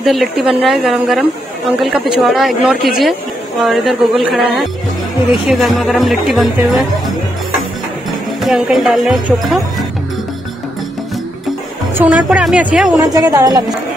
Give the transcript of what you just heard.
इधर लिट्टी बन रहा है गरम गरम। अंकल का पिछवाड़ा इग्नोर कीजिए। और इधर गूगल खड़ा है। ये देखिए गर्मा गर्म लिट्टी बनते हुए। ये अंकल डाल रहे हैं चोखा। ওনার পরে আমি আছি, হ্যাঁ, ওনার জায়গায় দাঁড়ালাম।